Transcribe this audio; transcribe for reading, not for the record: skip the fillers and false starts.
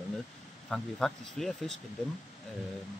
Dernede, fangede vi faktisk flere fisk end dem.